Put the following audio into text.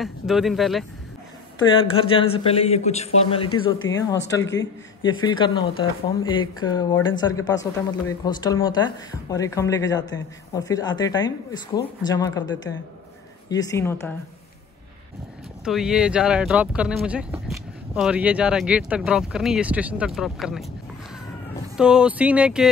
2 दिन पहले। तो यार घर जाने से पहले ये कुछ फॉर्मेलिटीज़ होती हैं हॉस्टल की, ये फिल करना होता है फॉर्म। एक वार्डन सर के पास होता है, मतलब एक हॉस्टल में होता है, और एक हम लेके जाते हैं और फिर आते टाइम इसको जमा कर देते हैं। ये सीन होता है। तो ये जा रहा है ड्रॉप करने मुझे, और ये जा रहा है गेट तक ड्रॉप करने, ये स्टेशन तक ड्रॉप करने। तो सीन है कि।